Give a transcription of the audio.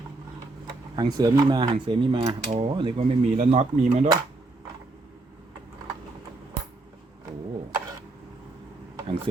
หางเสือมีมาหางเสือมีมาอ๋อนึกว่าไม่มีแล้วน็อตมีมาด้วย โอ้ หางเสือ